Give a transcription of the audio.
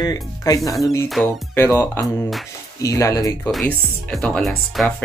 Kahit na ano dito, pero ang ilalagay ko is itong Alaska.